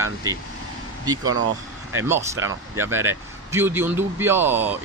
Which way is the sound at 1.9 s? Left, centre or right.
Centre.